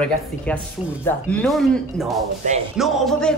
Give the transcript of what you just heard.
Ragazzi, che assurda. No, vabbè. No, vabbè.